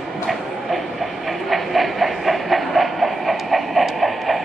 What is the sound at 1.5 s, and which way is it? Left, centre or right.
Train, centre.